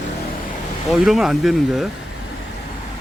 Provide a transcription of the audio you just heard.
이러면 안 되는데.